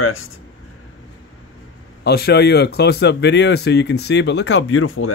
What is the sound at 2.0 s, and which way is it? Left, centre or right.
Speech, left.